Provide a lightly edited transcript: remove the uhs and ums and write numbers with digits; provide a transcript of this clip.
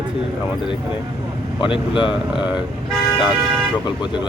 আমাদের এখানে অনেকগুলা কাজ প্রকল্প যেগুলো।